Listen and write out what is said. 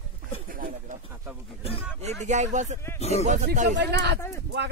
एक दिघ्या, एक ball, 1 ball 27.